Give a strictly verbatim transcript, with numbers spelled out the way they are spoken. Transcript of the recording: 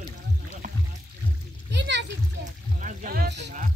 মাছ গেল।